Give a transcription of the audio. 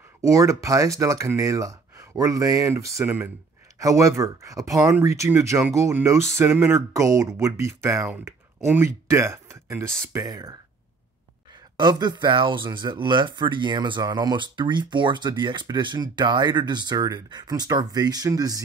or the País de la Canela, or land of cinnamon. However, upon reaching the jungle, no cinnamon or gold would be found, only death and despair. Of the thousands that left for the Amazon, almost three-fourths of the expedition died or deserted from starvation, disease,